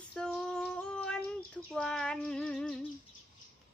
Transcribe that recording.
สวนทุกวัน